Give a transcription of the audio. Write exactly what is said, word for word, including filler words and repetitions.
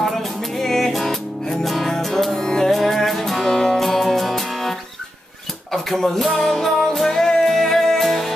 Of me, and I'm never letting go. I've come a long, long way.